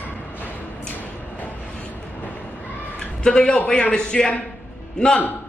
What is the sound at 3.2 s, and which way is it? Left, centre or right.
A man's voice, centre.